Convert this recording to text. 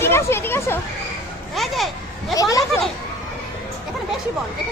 এদিকে আসো, এদিকে আসো। এই যে, এ বল এখানে, এখানে বেশি বল।